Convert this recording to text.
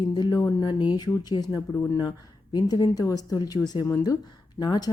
ఇందులో ఉన్న నేను షూట్ చేసినప్పుడు ఉన్న వింత వింత వస్తువులు చూసే ముందు నా